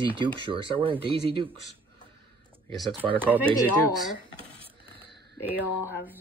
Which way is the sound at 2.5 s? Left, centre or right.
Centre.